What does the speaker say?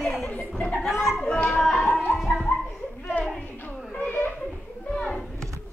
Goodbye. Very good.